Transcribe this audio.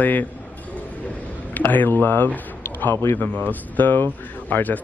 I love probably the most though are just